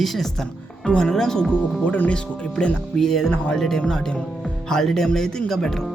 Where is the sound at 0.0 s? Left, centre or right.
Centre.